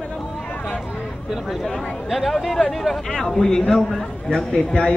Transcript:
เดี๋ยวนี่ด้วยนี่ด้วยครับ เอาผู้หญิงเข้ามายังติดใจ